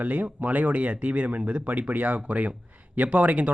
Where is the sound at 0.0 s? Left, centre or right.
Right.